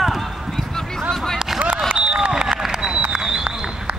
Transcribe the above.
Blisko, blisko,